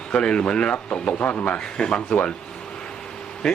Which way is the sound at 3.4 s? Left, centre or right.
Centre.